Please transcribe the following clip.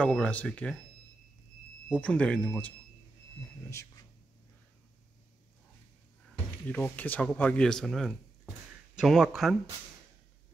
작업을 할 수 있게 오픈되어 있는 거죠. 이런 식으로. 이렇게 작업하기 위해서는 정확한